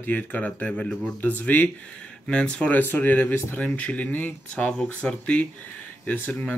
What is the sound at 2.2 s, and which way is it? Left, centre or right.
Speech, centre.